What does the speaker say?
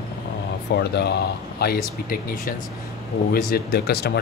For the ISP technicians who visit the customer.